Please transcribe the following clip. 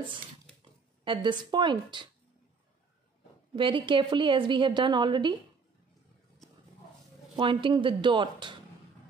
At this point, very carefully, as we have done already, pointing the dot.